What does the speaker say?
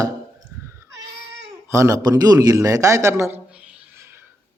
हा ना, पण घेऊन गेली नाही, काय करणार?